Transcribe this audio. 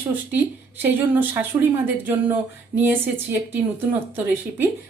ষষ্ঠী, সেই জন্য শাশুড়ি মাদের জন্য নিয়ে এসেছি একটি নতুনত্ব রেসিপি।